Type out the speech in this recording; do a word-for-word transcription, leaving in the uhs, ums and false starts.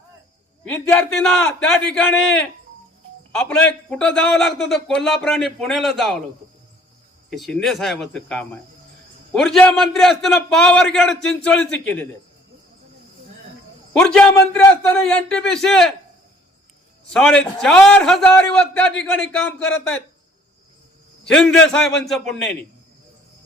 विद्यार्थ्यांना त्या ठिकाणी आपलं एक कुठं जावं लागतं तर कोल्हापूर आणि पुण्याला जावं लागतं. हे शिंदे साहेबाचं काम आहे. ऊर्जा मंत्री असताना पॉवर ग्रीड चिंचोळीचे केलेले आहेत. ऊर्जा मंत्री असताना एनटीपीसी साडेचार हजार युवक त्या ठिकाणी काम करत आहेत शिंदे साहेबांचं पुण्याने.